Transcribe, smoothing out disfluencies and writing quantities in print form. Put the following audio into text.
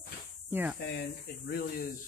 Yeah. And it really is.